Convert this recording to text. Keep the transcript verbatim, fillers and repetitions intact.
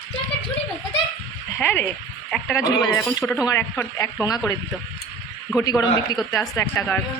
হ্যাঁ রে, এক টাকা ঝুড়ি বাজার, এখন ছোটো ঠোঙার এক এক ঠোঙা করে দিত। ঘটি গরম বিক্রি করতে আসতো এক টাকার।